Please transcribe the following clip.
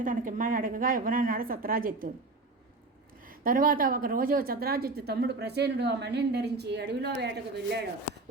తనకిమ్మని అడగగా ఇవ్వనన్నాడు సత్రాజిత్తు. తరువాత ఒకరోజు సత్రాజిత్తు తమ్ముడు ప్రసేనుడు ఆ మణిని ధరించి అడవిలో వేటకు వెళ్ళాడు.